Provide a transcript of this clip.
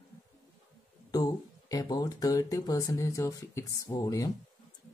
To about 30% of its volume.